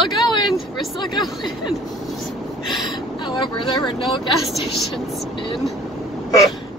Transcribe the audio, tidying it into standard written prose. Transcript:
Going. We're still going. However, there were no gas stations in.